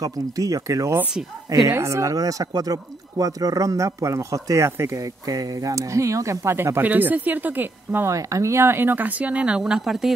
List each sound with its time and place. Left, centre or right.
0.0 s speech: right
6.5 s speech: right
8.1 s speech: right; by 10.1 s centre